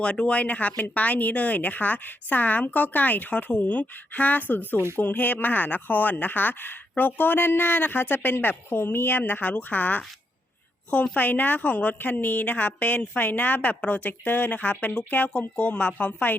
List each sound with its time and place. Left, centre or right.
0.0 s a woman's voice: centre